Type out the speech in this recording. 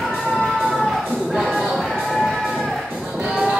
You the one and only.